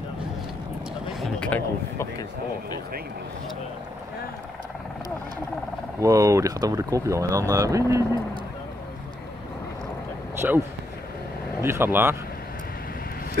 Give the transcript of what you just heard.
Kijk hoe fucking vol die is. Wow, die gaat over de kop, joh. En dan zo. Die gaat laag.